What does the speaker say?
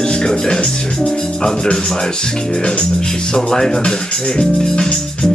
Disco dancer under my skin. She's so light on her feet.